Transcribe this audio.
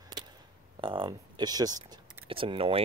It's annoying.